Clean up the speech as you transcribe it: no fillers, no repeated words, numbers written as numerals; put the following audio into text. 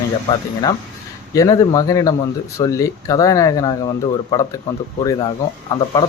நீங்கள் பார்த்தீங்கன்னா, எனது மகனிடம் வந்து சொல்லி கதாநாயகனாக வந்து ஒரு படத்துக்கு வந்து கூறியதாகவும் அந்த படத்தை.